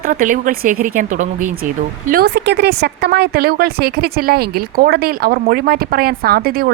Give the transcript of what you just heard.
തെളിവുകൾ ശേഖരിക്കാൻ തുടങ്ങുകയും ചെയ്തു. ലൂസിക്കെതിരെ ശക്തമായ തെളിവുകൾ ശേഖരിച്ചില്ല എങ്കിൽ കോടതിയിൽ അവർ മൊഴിമാറ്റി പറയാൻ സാധ്യതയുള്ള.